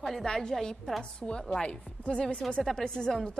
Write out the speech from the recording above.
Qualidade aí pra sua live. Inclusive, se você tá precisando